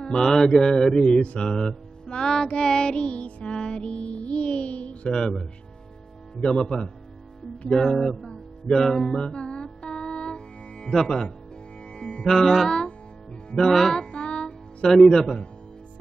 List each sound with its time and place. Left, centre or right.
0.2 s mantra: centre
1.4 s music: centre; by 3.5 s left
3.5 s music: left
6.4 s music: left
7.7 s mantra: centre
8.3 s music: centre
9.2 s music: left
10.9 s mantra: centre
11.9 s music: left
12.2 s music: centre; by 14.9 s left
14.9 s mantra: centre